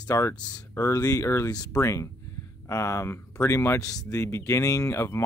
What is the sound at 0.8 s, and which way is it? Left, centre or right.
Speech, left.